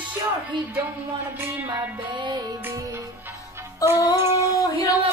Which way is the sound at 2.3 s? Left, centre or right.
Right.